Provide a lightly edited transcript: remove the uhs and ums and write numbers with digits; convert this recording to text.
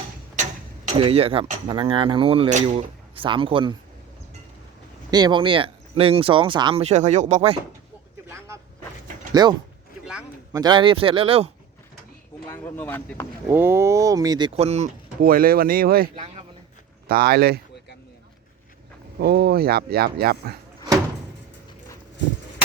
เหลือเยอะครับ พนักงานทางนู้นเหลืออยู่สามคน นี่พวกนี้หนึ่งสองสามไปช่วยเขายกบล็อกไว้ เจ็บหลังครับ เร็ว เจ็บหลัง มันจะได้รีบเสร็จเร็ว ผมล้างรถเมื่อวานเจ็บมือ ๆ โอ้ มีแต่คนป่วยเลยวันนี้เฮ้ย หลังครับวันนี้ ตายเลย ป่วยการเมือง โอ้ยยับยับยับ